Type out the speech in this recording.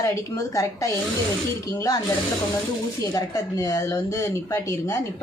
அடிக்கும்போது கரெக்டாக எங்கே வெட்டியிருக்கீங்களோ அந்த இடத்துல கொண்டு வந்து ஊசியை கரெக்டாக அதில் வந்து நிப்பாட்டிடுங்க.